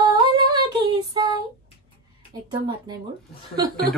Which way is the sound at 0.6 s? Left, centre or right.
Centre.